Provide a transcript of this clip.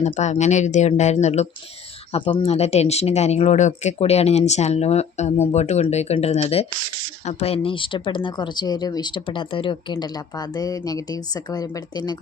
അപ്പോൾ അങ്ങനെ ഒരു ഇതേ ഉണ്ടായിരുന്നുള്ളൂ. അപ്പം നല്ല ടെൻഷനും കാര്യങ്ങളോടും ഒക്കെ കൂടിയാണ് ഞാൻ ചാനൽ മുമ്പോട്ട് കൊണ്ടുപോയിക്കൊണ്ടിരുന്നത്. അപ്പോൾ എന്നെ ഇഷ്ടപ്പെടുന്ന കുറച്ച് പേരും ഇഷ്ടപ്പെടാത്തവരും ഒക്കെ ഉണ്ടല്ലോ. അപ്പോൾ അത് നെഗറ്റീവ്സൊക്കെ വരുമ്പോഴത്തേന്.